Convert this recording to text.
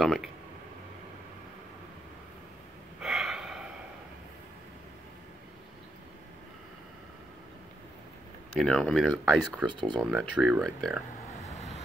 Stomach. You know, I mean, there's ice crystals on that tree right there.